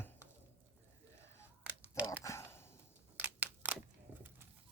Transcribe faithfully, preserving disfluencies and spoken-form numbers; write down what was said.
Так.